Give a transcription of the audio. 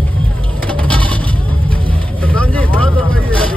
प्रधान जी, थोड़ा।